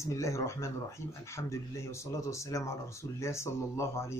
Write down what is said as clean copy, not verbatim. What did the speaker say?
بسم الله الرحمن الرحيم. الحمد لله والصلاة والسلام على رسول الله صلى الله عليه.